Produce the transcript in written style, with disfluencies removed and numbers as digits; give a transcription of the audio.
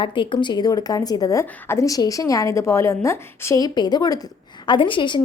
താഴത്തേക്കും ചെയ്ത് കൊടുക്കുകയാണ് ചെയ്തത്. അതിനുശേഷം ഞാനിതുപോലെ ഒന്ന് ഷേപ്പ് ചെയ്ത് കൊടുത്തു. അതിനുശേഷം.